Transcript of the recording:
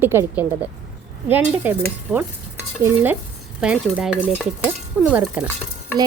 കഴിക്കേണ്ടത്. 2 table spoon എള്ള് pan ചൂടായതിലേക്കിട്ട് ഒന്ന് വറുക്കണം.